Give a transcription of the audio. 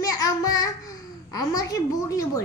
আমাকে বকলে বল।